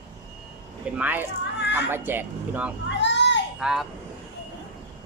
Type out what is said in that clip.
เป็นไม้ทำไว้แจกพี่น้อง ครับ